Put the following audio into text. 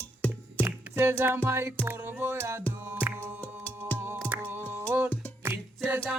ইচ্ছে জামাই করবো আদর, ইচ্ছে।